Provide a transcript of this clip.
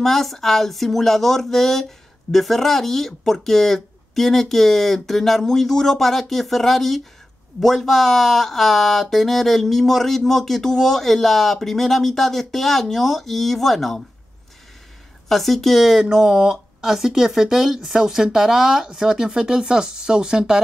Más al simulador de Ferrari, porque tiene que entrenar muy duro para que Ferrari vuelva a tener el mismo ritmo que tuvo en la primera mitad de este año. Y bueno, así que Vettel se ausentará, Sebastián Vettel se ausentará.